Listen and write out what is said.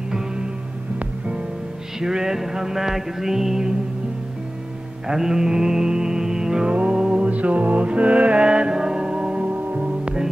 She read her magazine, and the moon rose over an open.